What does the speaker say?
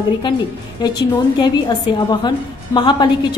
नागरिकांनी याची नोंद घ्यावी असे आवाहन महापालिकेच्या.